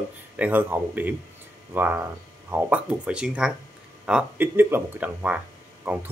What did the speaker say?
Đang hơn họ một điểm và họ bắt buộc phải chiến thắng. Đó, ít nhất là một cái trận hòa. Còn